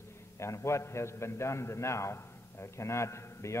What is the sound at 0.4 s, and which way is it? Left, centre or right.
A man's voice, left.